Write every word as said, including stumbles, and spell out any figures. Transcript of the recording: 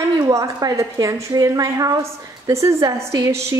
You walk by the pantry in my house, this is Zesty. She